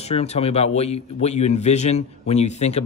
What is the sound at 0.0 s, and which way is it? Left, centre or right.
A man's voice, centre.